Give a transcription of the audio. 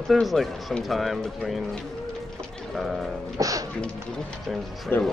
There's like some time between James and There will.